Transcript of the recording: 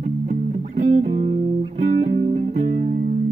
(no speech)